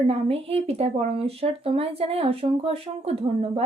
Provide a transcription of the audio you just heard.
নামে হে পিতা পরমেশ্বর, তোমায় জানাই অসংখ্য অসংখ্য ধন্যবাদ।